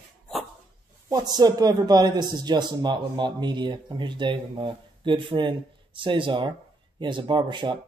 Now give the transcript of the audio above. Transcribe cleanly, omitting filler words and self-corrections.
What's up, everybody? This is Justin Mott with Mott Media. I'm here today with my good friend Cesar. He has a barbershop.